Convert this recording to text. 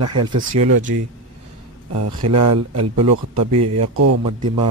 الناحية الفسيولوجي، خلال البلوغ الطبيعي يقوم الدماغ.